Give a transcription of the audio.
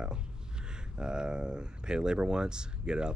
Pay the labor once, get it out.